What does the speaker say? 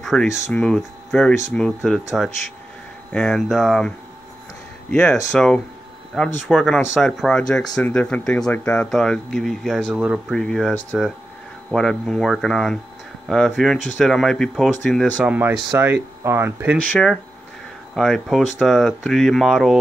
Pretty smooth, very smooth to the touch. And yeah, so I'm just working on side projects and different things like that. I thought I'd give you guys a little preview as to what I've been working on. If you're interested, I might be posting this on my site on Pinshare. I post a 3D model.